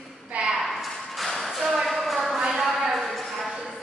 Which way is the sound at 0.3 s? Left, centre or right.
Right.